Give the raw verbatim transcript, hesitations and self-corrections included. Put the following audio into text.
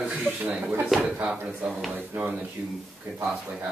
Was huge tonight. What is the confidence level like, knowing that you could possibly have?